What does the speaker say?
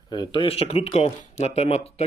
To jeszcze krótko na temat tego.